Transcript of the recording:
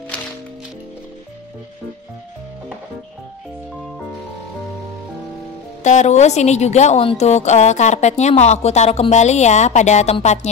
Terus ini juga untuk karpetnya mau aku taruh kembali ya pada tempatnya.